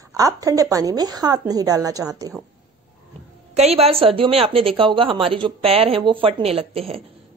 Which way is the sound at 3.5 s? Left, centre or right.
Right.